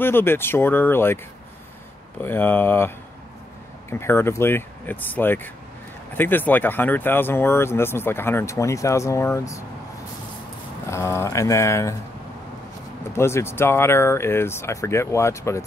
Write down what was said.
Little bit shorter, like, comparatively. It's like, I think this is like 100,000 words, and this one's like 120,000 words. And then The Blizzard's Daughter is, I forget what, but it's